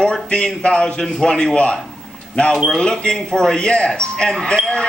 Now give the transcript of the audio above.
14,021. Now we're looking for a yes, and there.